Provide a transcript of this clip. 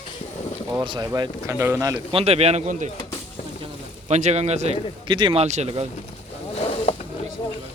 पवार साहेब आहेत, खंडाळून आलेत. कोणतं आहे बियाणं? कोणतं आहे? पंचगंगाचं आहे. किती माल शिल्लक अजून?